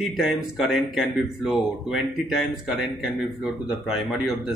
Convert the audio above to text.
Times current can be flow, 20 times current can be flow to the primary of the